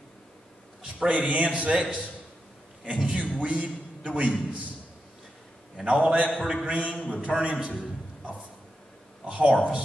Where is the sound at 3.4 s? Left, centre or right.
Right.